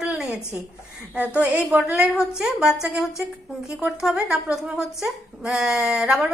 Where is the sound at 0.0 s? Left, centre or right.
Centre.